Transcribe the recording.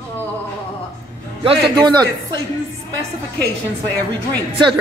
Y'all stop doing that. It's certain specifications for every drink. Cedric.